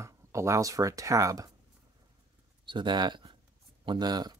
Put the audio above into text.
Allows for a tab so that when the